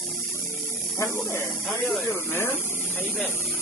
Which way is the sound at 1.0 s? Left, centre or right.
Left.